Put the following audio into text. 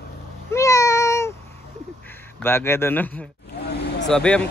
भाग गए दोनों। सो अभी हम।